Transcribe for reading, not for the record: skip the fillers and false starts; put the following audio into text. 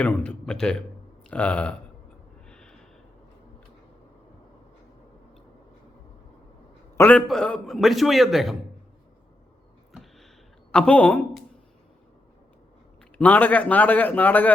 മറ്റേ വളരെ മരിച്ചുപോയി അദ്ദേഹം. അപ്പോൾ നാടക നാടക നാടക.